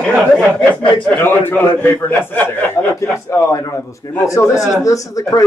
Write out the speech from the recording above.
This makes No toilet paper necessary. I don't, oh, I don't have the screen. Well, so this is the crazy.